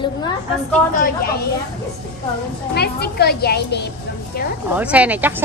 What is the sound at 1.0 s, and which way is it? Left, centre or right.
Speech, left.